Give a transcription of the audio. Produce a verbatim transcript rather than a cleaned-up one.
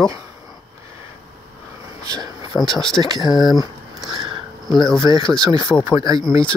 It's fantastic um, little vehicle. It's only four point eight meters.